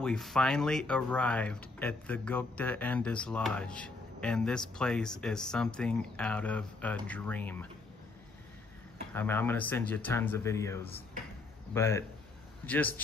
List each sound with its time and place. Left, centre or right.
0.0 s speech: centre
9.1 s speech: centre